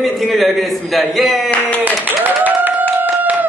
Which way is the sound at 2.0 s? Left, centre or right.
Right.